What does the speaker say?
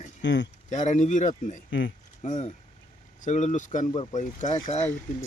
चाराने B राहत नाही. सगळं नुकसान भरपाई काय काय.